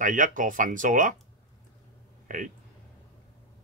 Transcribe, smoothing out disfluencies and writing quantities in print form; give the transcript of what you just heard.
第一個分數啦。